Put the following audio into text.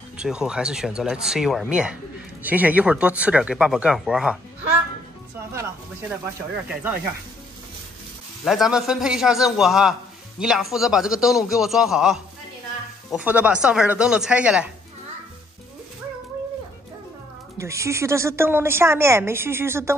最后还是选择来吃一碗面。醒醒，一会儿多吃点，给爸爸干活哈。好。吃完饭了，我们现在把小院改造一下。来，咱们分配一下任务哈。你俩负责把这个灯笼给我装好。那你呢？我负责把上面的灯笼拆下来。好。为什么会有两个呢？有须须的是灯笼的下面，没须须是灯。